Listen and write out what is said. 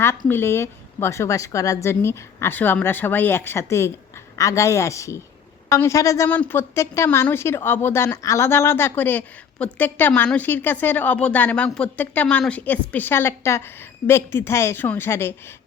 হাত মিলিয়ে বসবাস করার জন্যে আসো আমরা সবাই একসাথে আগায় আসি। সংসারে যেমন প্রত্যেকটা মানুষের অবদান আলাদা আলাদা করে, প্রত্যেকটা মানুষের কাছে অবদান এবং প্রত্যেকটা মানুষ স্পেশাল একটা ব্যক্তি থাকে সংসারে।